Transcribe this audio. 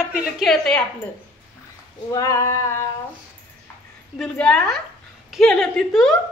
पिलू खेळतय आपलं. वा दुर्गा, खेळती तू.